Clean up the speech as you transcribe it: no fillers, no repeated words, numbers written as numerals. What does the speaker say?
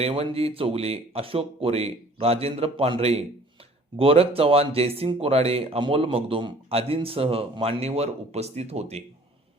रेवंजी चौगले, अशोक कोरे, राजेंद्र पांढरे, गोरख चव्हाण, जयसिंग कोराडे, अमोल मगदुम आदींसह मान्यवर उपस्थित होते.